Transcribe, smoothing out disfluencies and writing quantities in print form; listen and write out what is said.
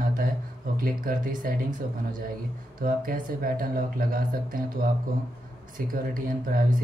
आता है और क्लिक करते ही सेटिंग्स ओपन हो जाएगी। तो आप कैसे पैटर्न लॉक लगा सकते हैं, तो आपको security and privacy.